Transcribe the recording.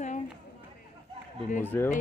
Do museu.